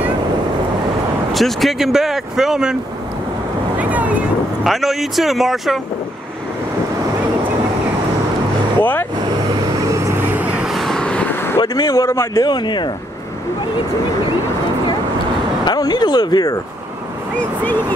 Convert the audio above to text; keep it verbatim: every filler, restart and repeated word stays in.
Just kicking back, filming. I know you. I know you too, Marsha. What are you doing here? What? What are you doing here? What do you mean, what am I doing here? What are you doing here? You don't live here. I don't need to live here. I didn't say you